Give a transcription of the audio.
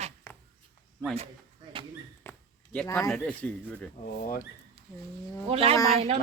ไม่ 7,000 น่ะได้ซื้ออยู่เด้อ โอ้ โอ้ หลายใบแล้ว